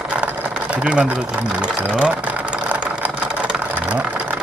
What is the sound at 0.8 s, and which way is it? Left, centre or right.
Speech, centre.